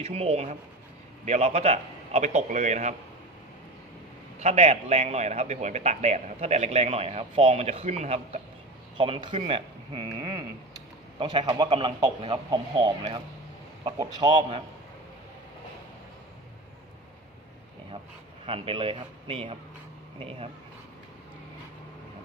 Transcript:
ชั่วโมงนะครับ เดี๋ยวเราก็จะเอาไปตกเลยนะครับ ถ้าแดดแรงหน่อยนะครับเดี๋ยวผมไปตากแดดนะครับ ถ้าแดดแรงๆหน่อยนะครับ ฟองมันจะขึ้นนะครับ พอมันขึ้นเนี่ย ต้องใช้คำว่ากำลังตกเลยครับหอมๆเลยครับ ปรากฏชอบนะครับ นี่ครับ หั่นไปเลยครับ นี่ครับ นี่ครับ